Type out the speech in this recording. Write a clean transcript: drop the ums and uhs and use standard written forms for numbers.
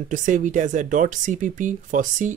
To save it as a .cpp for C.